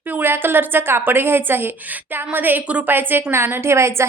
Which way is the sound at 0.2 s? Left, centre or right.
Right.